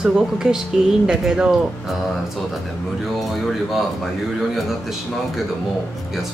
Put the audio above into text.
すごく景色いいんだけど。ああ、そうだね。無料よりは、まあ、有料にはなってしまうけども、いや。